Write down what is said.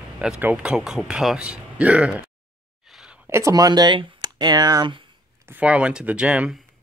Let's go, Cocoa Puffs. Yeah. It's a Monday, and before I went to the gym,